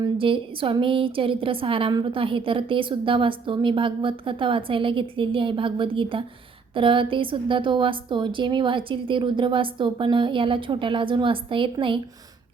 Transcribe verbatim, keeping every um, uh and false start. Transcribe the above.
जे स्वामी चरित्र सारामृत आहे तर ते सुद्धा वाचतो. मी भागवत कथा वाचायला घेतलेली आहे, भागवतगीता, तर ते सुद्धा तो वाचतो. जे मी वाचील ते रुद्र वाचतो, पण याला छोट्याला अजून वाचता येत नाही.